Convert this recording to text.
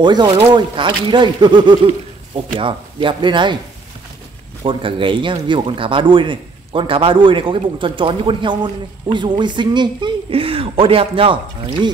Ôi rồi ôi, cá gì đây? Ô kìa, đẹp đây này. Con cá gáy nhá, như một con cá ba đuôi này. Con cá ba đuôi này có cái bụng tròn tròn như con heo luôn này. Ui dồi ôi, xinh ấy. Ôi đẹp nhờ. Đấy.